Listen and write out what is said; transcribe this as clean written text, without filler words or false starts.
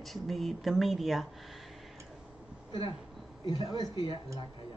The media. Y la vez que ya la.